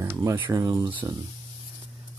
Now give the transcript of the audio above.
Mushrooms and